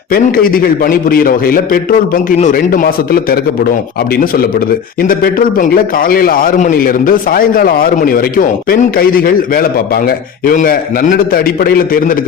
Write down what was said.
பெண் கைதிகள் பணிபுரிகிற வகையில பெட்ரோல் பங்க் இன்னும் 2 மாசத்துல திறக்கப்படும் அப்படின்னு சொல்லப்படுது. இந்த பெட்ரோல் பங்க்ல காலையில 6 மணில இருந்து சாயங்காலம் 6 மணி வரைக்கும் பெண் கைதிகள் வேலை பார்ப்பாங்க. இவங்க நன்னடத்தை அடிப்படையில தேர்ந்தெடுக்க.